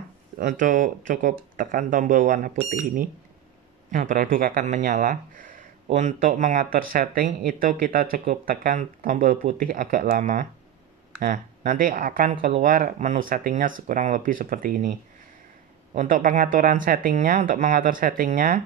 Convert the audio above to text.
Untuk cukup tekan tombol warna putih ini, nah, produk akan menyala. Untuk mengatur setting itu kita cukup tekan tombol putih agak lama. Nah, nanti akan keluar menu settingnya kurang lebih seperti ini. Untuk pengaturan settingnya, untuk mengatur settingnya,